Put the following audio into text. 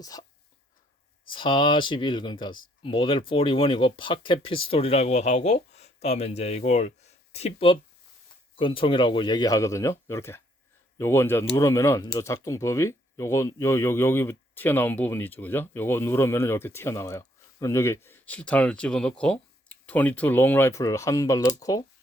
41, 그러니까 모델 41이고 pocket pistol이라고 하고 그다음에 이제 이걸 tip-up 권총이라고 얘기하거든요. 이렇게 요거 이제 누르면은 요 작동법이 요거 여기 튀어나온 부분이 있죠. 그죠? 요거 누르면은 이렇게 튀어나와요. 그럼 여기 실탄을 집어넣고 22 long rifle 한 발 넣고.